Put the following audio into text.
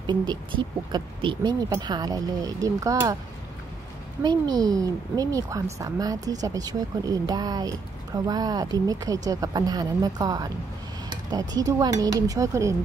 เป็นเด็กที่ปกติไม่มีปัญหาอะไรเลย ดิมก็ ไม่มีความสามารถที่จะไปช่วยคนอื่นได้ เพราะว่าดิมไม่เคยเจอกับปัญหานั้นมาก่อน แต่ที่ทุกวันนี้ดิมช่วยคนอื่น